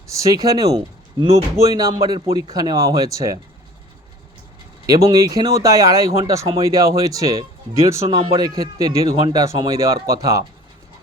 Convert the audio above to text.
সেখানেও 90 নাম্বারের পরীক্ষা নেওয়া হয়েছে এবং এইখানেও তাই 2.5 ঘন্টা সময় দেওয়া হয়েছে। 150 নম্বরের ক্ষেত্রে 1.5 ঘন্টা সময় দেওয়ার কথা।